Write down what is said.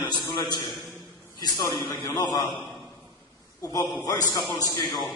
Stulecie historii Legionowa u boku Wojska Polskiego.